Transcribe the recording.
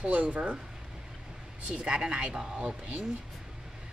Clover. She's got an eyeball open.